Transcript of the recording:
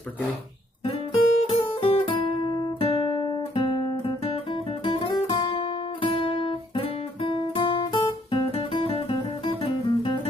Seperti ini.